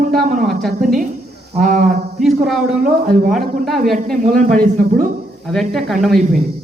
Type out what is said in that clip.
మనం ఆ చెత్తని తీసుకురావడంలో అవి వాడకుండా అవి వెంటనే మూలన పడేసినప్పుడు అవి వెంటనే ఖండమైపోయింది.